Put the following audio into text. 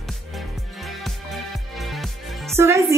So guys,